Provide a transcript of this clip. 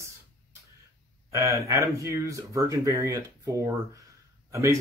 An Adam Hughes Virgin variant for Amazing.